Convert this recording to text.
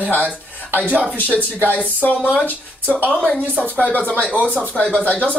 Has. I do appreciate you guys so much. To all my new subscribers and my old subscribers, I just